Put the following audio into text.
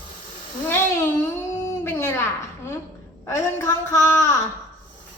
ไง เป็นไงล่ะ ไปขึ้นข้างคา